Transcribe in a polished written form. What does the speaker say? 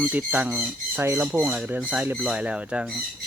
ติดตั้งใส่ลำโพงแล้วก็เดินสายเรียบร้อยแล้วจัง